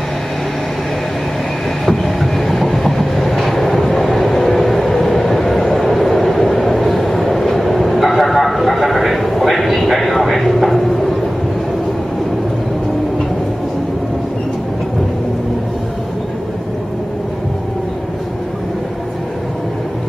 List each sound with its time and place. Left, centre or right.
1.9 s train: centre